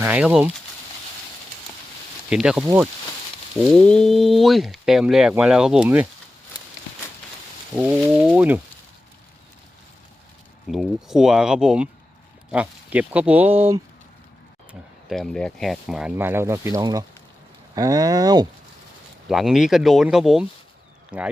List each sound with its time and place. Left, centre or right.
0.0 s speech: centre
2.3 s speech: centre
7.8 s speech: centre
10.7 s speech: centre
14.7 s speech: centre
19.3 s speech: centre